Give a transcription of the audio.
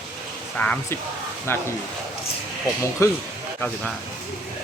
30 นาที6โมงครึ่ง95